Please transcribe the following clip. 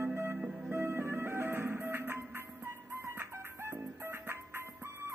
(no speech)